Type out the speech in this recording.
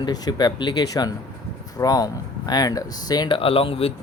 Apprenticeship application form and send along with.